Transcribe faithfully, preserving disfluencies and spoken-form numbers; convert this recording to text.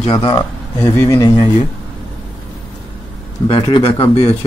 ज़्यादा हेवी भी नहीं है ये। बैटरी बैकअप भी अच्छी।